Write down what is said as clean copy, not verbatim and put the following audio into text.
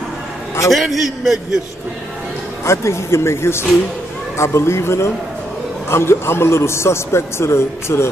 Can he make history? I think he can make history. I believe in him. I'm a little suspect to the.